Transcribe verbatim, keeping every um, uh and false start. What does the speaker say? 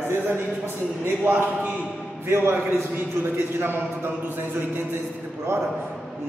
Às vezes ali, tipo assim, o nego acha que vê aqueles vídeos daqueles dinamômetros dando duzentos e oitenta, duzentos e trinta por hora.